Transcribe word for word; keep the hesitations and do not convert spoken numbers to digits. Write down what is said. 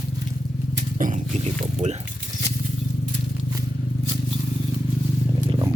Unbelievable. Ano talagang.